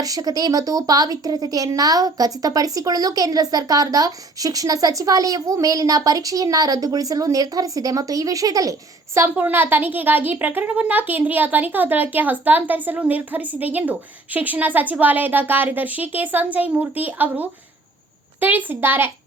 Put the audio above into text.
ಪಾರದರ್ಶಕತೆ ಮತ್ತು ಪಾವಿತ್ರ್ಯತೆಯನ್ನು ಖಚಿತಪಡಿಸಿಕೊಳ್ಳಲು ಕೇಂದ್ರ ಸರ್ಕಾರದ ಶಿಕ್ಷಣ ಸಚಿವಾಲಯವು ಮೇಲಿನ ಪರೀಕ್ಷೆಯನ್ನ ರದ್ದುಗೊಳಿಸಲು ನಿರ್ಧರಿಸಿದೆ ಮತ್ತು ಈ ವಿಷಯದಲ್ಲಿ ಸಂಪೂರ್ಣ ತನಿಖೆಗಾಗಿ ಪ್ರಕರಣವನ್ನು ಕೇಂದ್ರೀಯ ತನಿಖಾ ದಳಕ್ಕೆ ಹಸ್ತಾಂತರಿಸಲು ನಿರ್ಧರಿಸಿದೆ ಎಂದು ಶಿಕ್ಷಣ ಸಚಿವಾಲಯದ ಕಾರ್ಯದರ್ಶಿ ಕೆ ಸಂಜಯ್ ಮೂರ್ತಿ ಅವರು ತಿಳಿಸಿದ್ದಾರೆ.